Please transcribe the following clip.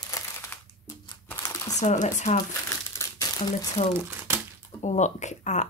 So let's have a little look at